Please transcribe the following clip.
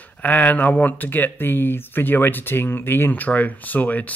And I want to get the video editing, the intro sorted.